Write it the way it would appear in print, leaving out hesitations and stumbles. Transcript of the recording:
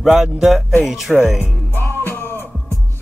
Riding the A train.